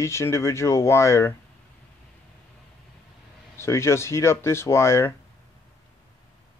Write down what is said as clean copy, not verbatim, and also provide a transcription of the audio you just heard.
Each individual wire. So you just heat up this wire.